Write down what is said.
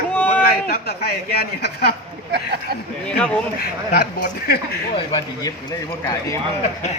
กดไลค์ซับตะไคร้แค่นี้นะครับ นี่ครับผม ตัดบท โอ้ยบาจิยิบเลยว่ากาดี